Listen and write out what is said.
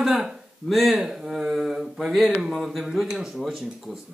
Мы поверим молодым людям, что очень вкусно.